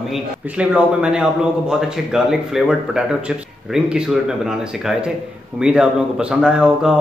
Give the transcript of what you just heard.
पिछले व्लॉग में मैंने आप लोगों को बहुत अच्छे garlic flavoured potato chips ring की सूरत में बनाने सिखाए थे। उम्मीद है आप लोगों को पसंद आया होगा।